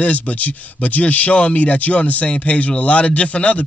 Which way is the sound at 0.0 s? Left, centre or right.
Left.